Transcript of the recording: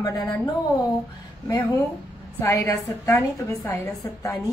बनाना। No, मैं हूँ सायरा सत्तानी, तो मैं सायरा सत्तानी।